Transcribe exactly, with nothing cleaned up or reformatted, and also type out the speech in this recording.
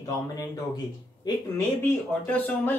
Dominant होगी। It may be autosomal.